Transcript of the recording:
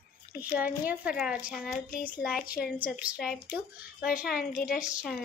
If you are new for our channel, please like, share and subscribe to Varsha and Dheeraj channel.